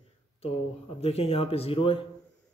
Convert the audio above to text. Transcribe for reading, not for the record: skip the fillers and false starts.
तो अब देखें यहाँ पे 0 है।